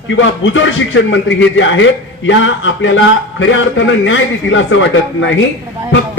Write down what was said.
किंवा बुजोड शिक्षण मंत्री हे जे आहेत या आपल्याला खऱ्या अर्थानं न्याय देतील असं वाटत नाही. फक्त.